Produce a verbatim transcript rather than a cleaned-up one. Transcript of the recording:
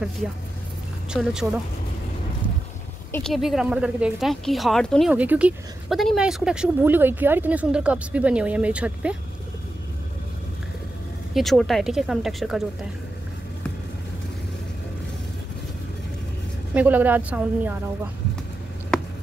कर दिया। चलो छोड़ो, एक ये भी क्रम्बल करके देखते हैं कि हार्ड तो नहीं हो गई, क्योंकि पता नहीं मैं इसको टेक्सचर को भूल गई कि यार इतने सुंदर कप्स भी बने हुए हैं मेरी छत पे। ये छोटा है, ठीक है, कम टेक्सचर का जो होता है। मेरे को लग रहा है आज साउंड नहीं आ रहा होगा।